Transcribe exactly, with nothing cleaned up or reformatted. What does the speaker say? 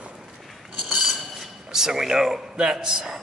So we know that's